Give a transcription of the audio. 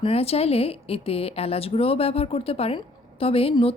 আপনারা চাইলে এতে এলাচ গুঁড়োও ব্যবহার করতে পারেন, তবে।